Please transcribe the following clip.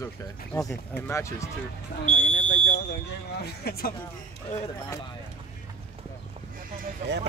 Okay. Okay. It matches too.